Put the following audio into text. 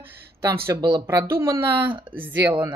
Там все было продумано, сделано.